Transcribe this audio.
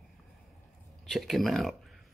Check him out.